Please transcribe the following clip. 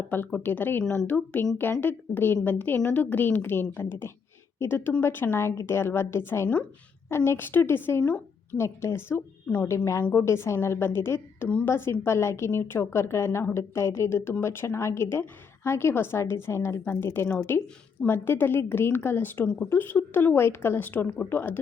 Purple ಕೊಟ್ಟಿದ್ದಾರೆ. ಇನ್ನೊಂದು pink and green ಬಂದಿದೆ, ಇನ್ನೊಂದು ಗ್ರೀನ್ ಗ್ರೀನ್ ಬಂದಿದೆ. ಇದು ತುಂಬ ಚೆನ್ನಾಗಿದೆ ಅಲ್ವಾ design? Next design necklace ನೋಡಿ, ಮ್ಯಾಂಗೋ ಡಿಸೈನಲ್ಲಿ ಬಂದಿದೆ. ತುಂಬ ಸಿಂಪಲ್ಲಾಗಿ ನೀವು ಚೋಕರ್ಗಳನ್ನು ಹುಡುಕ್ತಾ ಇದ್ದರೆ ಇದು ತುಂಬ ಚೆನ್ನಾಗಿದೆ. ಹಾಗೆ ಹೊಸ ಡಿಸೈನಲ್ಲಿ ಬಂದಿದೆ ನೋಡಿ. ಮಧ್ಯದಲ್ಲಿ green colour stone ಕೊಟ್ಟು, ಸುತ್ತಲೂ white colour stone ಕೊಟ್ಟು ಅದು.